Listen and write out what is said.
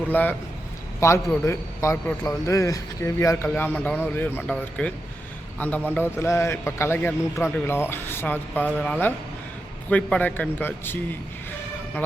ஊரில் பார்க் ரோட்டில் வந்து கேவிஆர் கல்யாண மண்டபம்னு ஒரு மண்டபம் இருக்குது. அந்த மண்டபத்தில் இப்போ கலைஞர் நூற்றாண்டு விழா. அதனால் புகைப்பட கண்காட்சி.